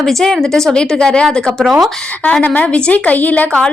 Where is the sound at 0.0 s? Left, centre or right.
Centre.